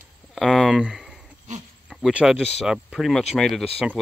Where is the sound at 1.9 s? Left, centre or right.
Centre.